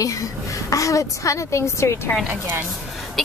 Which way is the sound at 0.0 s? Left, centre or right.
Left.